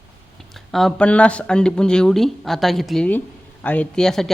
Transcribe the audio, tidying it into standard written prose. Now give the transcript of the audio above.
50 अंडीपुंज एवढी आता घेतलेली आहे. यासाठी.